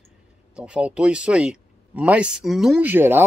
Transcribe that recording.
Então faltou isso aí. Mas, num geral,